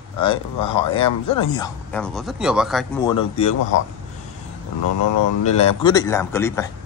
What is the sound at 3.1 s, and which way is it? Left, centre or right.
Speech, centre.